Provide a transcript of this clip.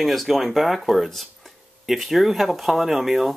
Thing is going backwards. If you have a polynomial